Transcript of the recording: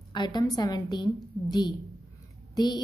Item 17, the. The.